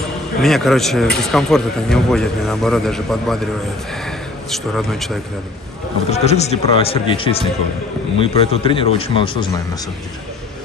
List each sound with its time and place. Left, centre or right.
0.4 s a man's voice: centre
6.0 s speech: centre